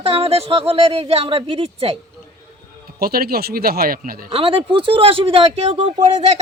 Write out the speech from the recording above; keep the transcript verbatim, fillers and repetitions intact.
তো আমাদের সকলের এই যে আমরা ব্রিজ চাই। কতটা কি অসুবিধা হয় আপনাদের? আমাদের প্রচুর অসুবিধা হয়, কেউ কেউ পড়ে যায়।